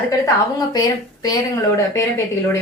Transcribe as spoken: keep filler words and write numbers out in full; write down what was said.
அதுக்கடுத்து அவங்க பேர பேரங்களோட பேரன் பேத்திகளோட.